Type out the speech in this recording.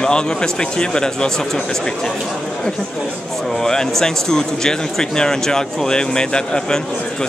Hardware perspective, but as well software perspective. Okay. So, and thanks to Jason Kridner and Gerald Collet who made that happen, because